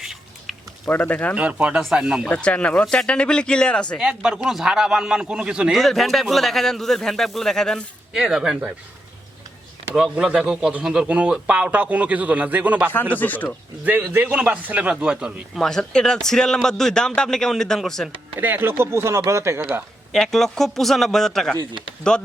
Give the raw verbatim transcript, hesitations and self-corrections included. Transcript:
পরটা দেখান। এবার পরটা চার নাম্বার। এটা চার নাম্বার। চারটা নিপিলে ক্লিয়ার আছে। একবার কোনো ঝাড়া বানমান কোনো কিছু নেই। দুধের ভ্যান পাইপ গুলো দেখা দেন, দুধের ভ্যান পাইপ গুলো দেখা দেন। এই দা ভ্যান পাইপ রকগুলো দেখো কত সুন্দর, কোনো পাওটা কোনো কিছু তো না, যে কোনো বাচ্চা ছেলে শান্তশিষ্ট। যে যে কোনো বাচ্চা ছেলে দুয়াই পারবি। মাশাআল্লাহ। এটা সিরিয়াল নাম্বার দুই, দামটা আপনি কেমন নির্ধারণ করছেন? এটা এক লক্ষ পঁচানব্বই হাজার টাকা কাকা। এক লক্ষ পঁচানব্বই হাজার টাকা। জি, জি। দর।